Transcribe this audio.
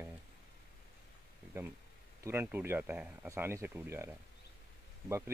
एकदम तुरंत टूट जाता है, आसानी से टूट जा रहा है। बकरी।